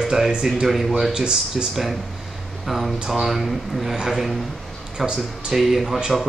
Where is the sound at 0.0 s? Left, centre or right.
Centre.